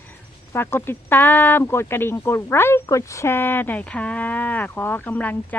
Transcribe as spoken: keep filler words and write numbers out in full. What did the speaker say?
ฝากกดติดตาม กดกระดิ่ง กดไลค์ กดแชร์หน่อยค่ะ ขอกำลังใจ